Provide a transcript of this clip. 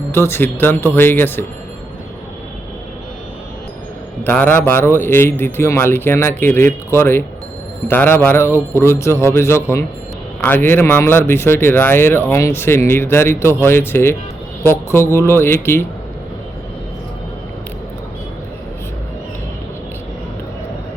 সিদ্ধান্ত হয়ে গেছে। ধারা 12 এই দ্বিতীয় মালিকানাকে রদ করে। ধারা 12 প্রযোজ্য হবে যখন আগের মামলার বিষয়টি রায়ের অংশে নির্ধারিত হয়েছে, পক্ষগুলো একই।